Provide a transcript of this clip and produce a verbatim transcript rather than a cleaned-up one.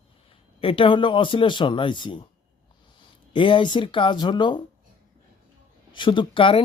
এটা হলো অসিলেশন আইসি। এই আইসির কাজ হলো শুধু কারেন্ট।